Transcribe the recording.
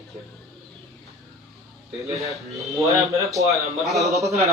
তাহলে এটা কোন আপনারা কোন আমার। মাথা তো যত।